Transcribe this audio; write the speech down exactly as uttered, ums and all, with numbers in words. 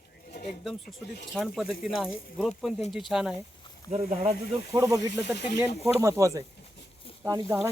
एकदम सुटसुटीत छान पद्धतीनं आहे. ग्रोथ पण त्यांची छान आहे. जर झाडाचं जर खोड बघितलं तर ते मेन खोड महत्त्वाचं आहे आणि झाडा.